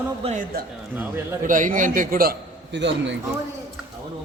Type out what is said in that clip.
ಅವನೊಬ್ಬನೇ ಇದ್ದ. ಕೂಡ 5 ಗಂಟೆ ಕೂಡ ಪಿದಾರ್ನ. ಅವನು.